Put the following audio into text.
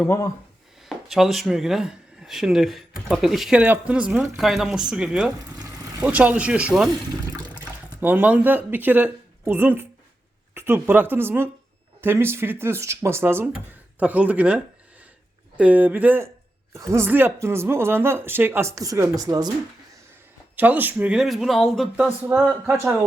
Ama çalışmıyor yine. Şimdi bakın, iki kere yaptınız mı kaynamış su geliyor. O çalışıyor şu an. Normalde bir kere uzun tutup bıraktınız mı temiz filtre su çıkması lazım. Takıldı yine. Bir de hızlı yaptınız mı o zaman da asitli su gelmesi lazım. Çalışmıyor yine. Biz bunu aldıktan sonra kaç ay oldu?